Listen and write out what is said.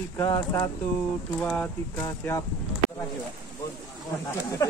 3, 1, 2, 3, siap.